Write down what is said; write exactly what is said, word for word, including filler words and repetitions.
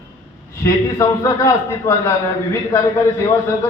शेती संस्था का अस्तित्वात आल्या? विविध कार्यकारी सेवा सहकारी.